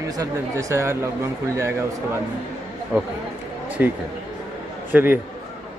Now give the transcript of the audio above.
Sir, जैसे lockdown खुल जाएगा उसके बाद में। ओके, ठीक है, चलिए।